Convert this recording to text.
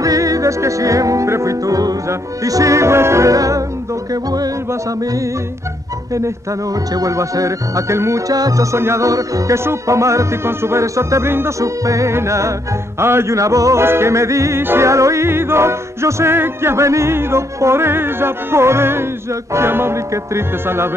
Olvides que siempre fui tuya y sigo esperando que vuelvas a mí. En esta noche vuelvo a ser aquel muchacho soñador que supo amarte y con su verso te brindo su pena. Hay una voz que me dice al oído, yo sé que has venido por ella, qué amable y qué triste es a la vez.